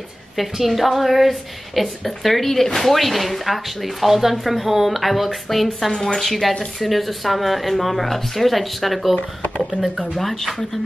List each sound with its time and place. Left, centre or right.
0.4 s speech: centre
10.1 s speech: centre